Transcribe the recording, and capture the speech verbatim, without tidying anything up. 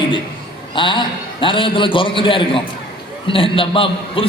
ஆ, நரகத்துல குரங்குதான் இருக்கும். இந்த அம்மா புருஷன்.